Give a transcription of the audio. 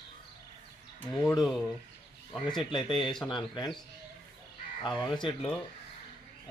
3 వంగ చెట్లు అయితే వేసున్నాను ఫ్రెండ్స్. ఆ వంగ చెట్లు.